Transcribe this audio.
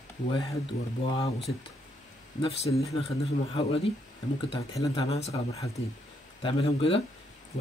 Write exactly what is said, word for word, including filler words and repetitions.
واحد وأربعة وستة. نفس اللي إحنا خدناه في المرحلة الأولى دي، يعني ممكن تحلها انت مع نفسك على مرحلتين، تعملهم كده.